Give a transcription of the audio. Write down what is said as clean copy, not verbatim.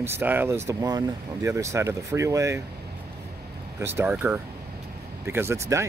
Style as the one on the other side of the freeway, just darker because it's night.